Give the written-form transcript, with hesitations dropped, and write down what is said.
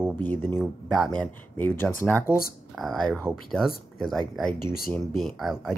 Will be the new Batman. Maybe Jensen Ackles. I hope he does, because I do see him being... I